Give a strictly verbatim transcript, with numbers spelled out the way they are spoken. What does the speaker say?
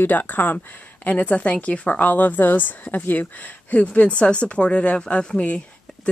Dot com, and it's a thank you for all of those of you who've been so supportive of, of me.